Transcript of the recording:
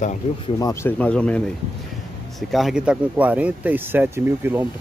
Tá, viu? Filmar pra vocês mais ou menos aí. Esse carro aqui tá com 47 mil quilômetros.